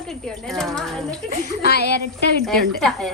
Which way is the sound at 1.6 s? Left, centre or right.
Left.